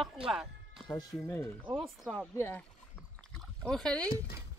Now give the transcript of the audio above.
خوبه. خشیمه. استاد بیا. او خیلی؟